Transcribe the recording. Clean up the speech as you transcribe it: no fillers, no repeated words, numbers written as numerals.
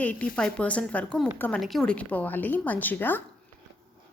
85% వరకు ముక్క మనకి ఉడికిపోవాలి మంచిగా.